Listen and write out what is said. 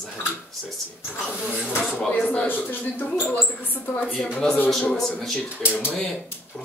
Взагалі сесії. Ми голосували за Я знаю, що тиждень тому була така ситуація. І вона залишилася. Значить, ми.